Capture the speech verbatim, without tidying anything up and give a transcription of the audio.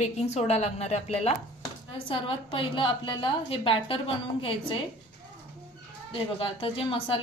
Baking soda लागणार आहे आपल्याला. तर सर्वात पहिलं आपल्याला हे बॅटर बनवून घ्यायचं आहे. हे बघा, आता जे मसाले.